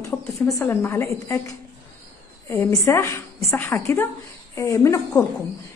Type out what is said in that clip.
تحط فيه مثلا معلقه اكل مساحة كده من الكركم.